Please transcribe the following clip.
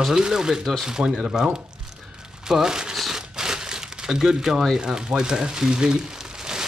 Was a little bit disappointed about, but a good guy at ViperFPV.